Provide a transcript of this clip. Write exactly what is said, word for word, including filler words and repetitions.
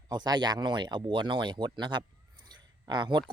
เอาสายยางหน่อยเอาบัวหน่อยหดนะครับ อ่าหด